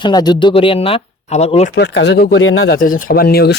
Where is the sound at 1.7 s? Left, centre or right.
Left.